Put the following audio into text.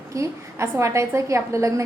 की असं वाटायचं की आपलं लग्न.